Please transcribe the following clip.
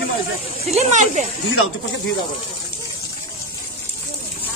Slip মারবে। ধুয়ে দাও, তুই ধুয়ে দাও।